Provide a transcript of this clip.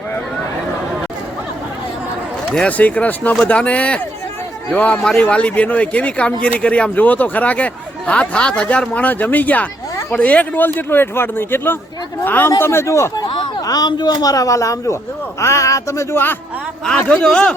જય શ્રી કૃષ્ણ બધાને. જો આ મારી વાલી બહેનોએ કેવી કામગીરી કરી, આમ જુઓ તો ખરા કે 7-7 હજાર માણસ જમી ગયા, પણ એક ડોલ જેટલો એઠવાડ નહીં. કેટલો? આમ તમે જુઓ, આમ જુઓ મારા વાલા, આમ જુઓ, આ તમે જુઓ, આ જોજો.